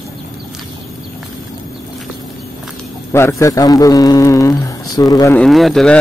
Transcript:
Warga Kampung Suruan ini adalah